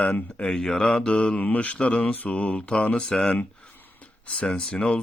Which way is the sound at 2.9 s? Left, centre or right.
Left.